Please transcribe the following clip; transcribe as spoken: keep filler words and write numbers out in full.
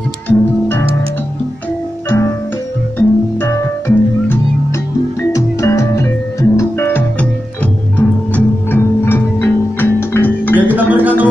Ya, kita berikan.